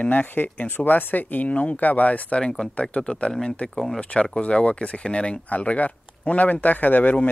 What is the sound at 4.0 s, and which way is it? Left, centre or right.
Speech, left.